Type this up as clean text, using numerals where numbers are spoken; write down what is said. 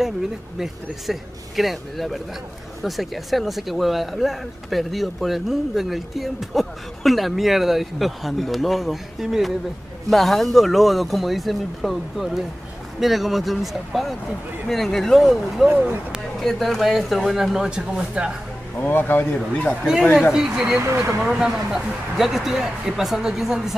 Me estresé, créanme, la verdad. No sé qué hacer, no sé qué hueva de hablar, perdido por el mundo en el tiempo, una mierda, digo. Majando lodo. Y miren, ve, majando lodo, como dice mi productor, ve. Miren cómo están mis zapatos, miren el lodo, el lodo. ¿Qué tal, maestro? Buenas noches, ¿cómo está? ¿Cómo va, caballero? Diga, ¿qué le puede ayudar? Bien, aquí queriéndome tomar una mamá, ya que estoy pasando aquí en Santa